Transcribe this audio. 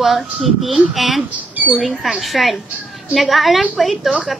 Heating and cooling function. Nag-a-alarm po ito.